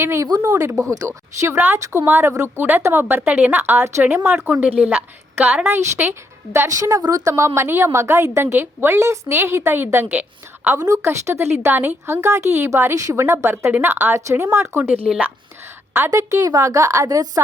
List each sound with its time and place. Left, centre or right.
0.0 s a woman's voice: right
0.3 s speech: right
0.5 s a woman's voice: right
1.5 s a woman's voice: right
4.6 s a woman's voice: centre
5.6 s a woman's voice: right
6.7 s a woman's voice: right
10.8 s a woman's voice: right
11.0 s a woman's voice: right
13.7 s a woman's voice: right
16.0 s a woman's voice: right